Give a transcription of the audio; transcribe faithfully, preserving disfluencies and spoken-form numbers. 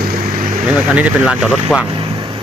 นี่อันนี้จะเป็นลานจอดรถกว้าง